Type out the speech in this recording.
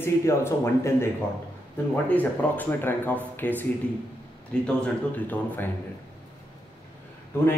KCET also 110 they got. Then what is approximate rank of KCET? 3000 to 3500. 290.